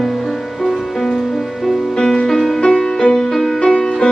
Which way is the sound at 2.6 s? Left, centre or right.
Left.